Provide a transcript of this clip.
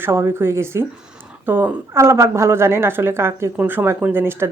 স্বাভাবিক হয়ে গেছি। তো আল্লাহ পাক ভালো জানেন আসলে কাকে কোন সময় কোন জিনিসটা।